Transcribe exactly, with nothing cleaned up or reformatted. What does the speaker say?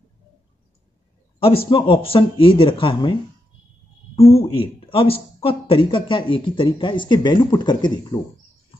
अब इसमें option A दे रखा है हमें टू एट। अब इसका तरीका क्या है, एक ही तरीका है, इसके वैल्यू पुट करके देख लो।